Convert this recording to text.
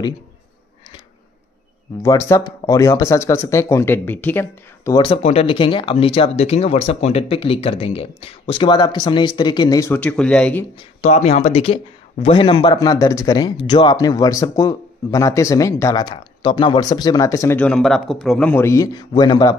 WhatsApp और यहाँ पर सर्च कर सकते हैं कॉन्टैक्ट भी, ठीक है। तो व्हाट्सअप कॉन्टैक्ट लिखेंगे। अब नीचे आप देखेंगे व्हाट्सअप कॉन्टैक्ट पे क्लिक कर देंगे। उसके बाद आपके सामने इस तरह की नई सूची खुल जाएगी। तो आप यहाँ पर देखिए वह नंबर अपना दर्ज करें जो आपने व्हाट्सअप को बनाते समय डाला था। तो अपना व्हाट्सअप से बनाते समय जो नंबर आपको प्रॉब्लम हो रही है वह नंबर आप।